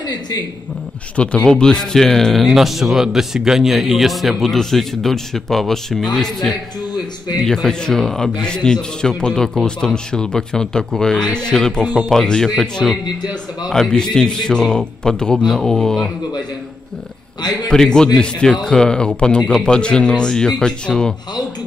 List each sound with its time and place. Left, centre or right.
1.1 s a man's voice: centre
13.7 s a man's voice: centre
17.6 s a man's voice: centre